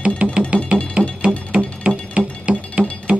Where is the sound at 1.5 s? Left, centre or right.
Right.